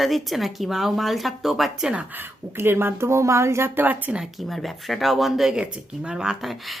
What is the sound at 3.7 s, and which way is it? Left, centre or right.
Speech, right.